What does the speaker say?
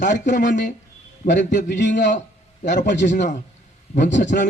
కార్యక్రమాన్ని మరింత విజయంగా ఏర్పాటు చేసిన బొంతు సత్యనారాయణ.